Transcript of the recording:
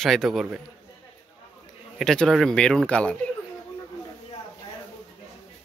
উৎসাহিত করবে। এটা চলে আসবে মেরুন কালার।